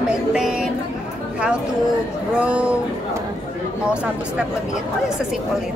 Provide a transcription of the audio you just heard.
Maintain, how to grow, mau satu step lebih, itu ya sesimpel itu.